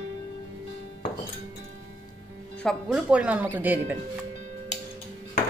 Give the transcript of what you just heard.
সবগুলো পরিমাণ মতো দিয়ে দিবেন।